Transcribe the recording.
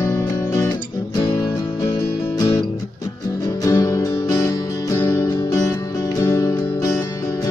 (no speech)